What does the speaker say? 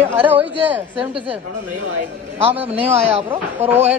अरे वही है, same to same. हाँ, मतलब नहीं आया आप, पर वो है।